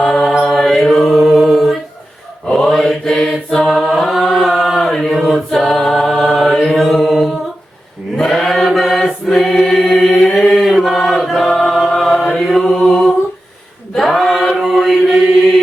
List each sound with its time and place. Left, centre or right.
0.0 s chant: centre
0.4 s mantra: centre
3.5 s chant: centre
6.7 s mantra: centre
8.1 s chant: centre
12.3 s mantra: centre
13.9 s choir: centre